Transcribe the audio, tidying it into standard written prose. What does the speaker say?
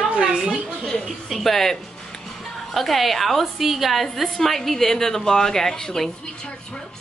But okay, I will see you guys. This might be the end of the vlog actually.